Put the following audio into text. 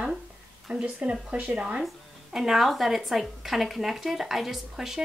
I'm just gonna push it on, and now that it's like kind of connected, I just push it.